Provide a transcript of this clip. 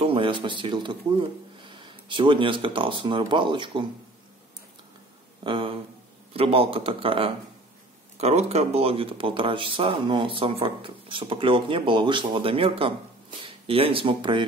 Дома я смастерил такую. Сегодня я скатался на рыбалочку. Рыбалка такая короткая была, где-то 1,5 часа, но сам факт, что поклевок не было, вышла водомерка, и я не смог проверить.